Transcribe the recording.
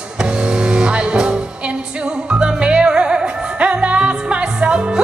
I look into the mirror and ask myself,